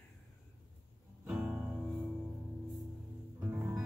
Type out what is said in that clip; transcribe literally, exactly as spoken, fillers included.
(no speech)